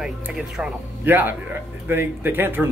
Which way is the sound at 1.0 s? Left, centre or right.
Right.